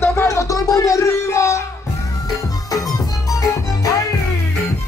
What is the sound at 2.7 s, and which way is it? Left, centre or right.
Music, left.